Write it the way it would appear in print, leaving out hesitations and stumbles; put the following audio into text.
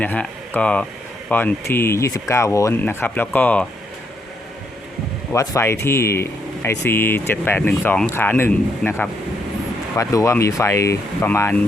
นะฮะก็ป้อนที่ 29 โวลต์นะครับ แล้วก็ วัดไฟที่ IC 7812 ขา 1 นะครับ วัดดูว่ามีไฟประมาณ